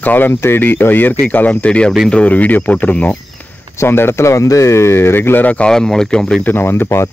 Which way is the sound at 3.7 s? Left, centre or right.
Left.